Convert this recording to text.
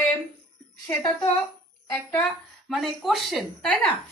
সেটা তো একটা মানে কোশ্চেন, তাই না?